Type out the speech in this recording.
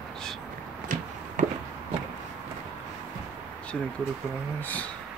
Ichini ko'rib ko'ramiz.